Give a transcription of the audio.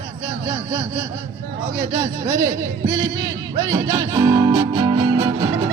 Dance, dance, dance, dance. Okay, dance. Ready? Philippines, ready, dance.